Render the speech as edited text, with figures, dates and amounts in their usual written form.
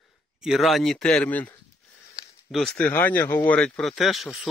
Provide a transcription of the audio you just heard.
І ранній термін достигання говорить про те, що